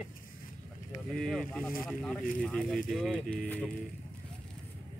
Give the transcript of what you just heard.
Kecil-kecil, panas-panas tarik.